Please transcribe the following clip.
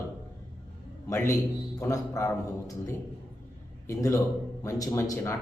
మళ్ళీ పునః ప్రారంభమవుతుంది. ఇందులో మంచి మంచి నాటకాలు.